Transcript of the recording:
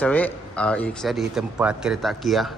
Sawe, ini saya di tempat kereta kia.